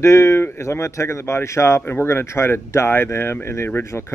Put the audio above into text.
Do is I'm going to take them to the body shop and we're going to try to dye them in the original color.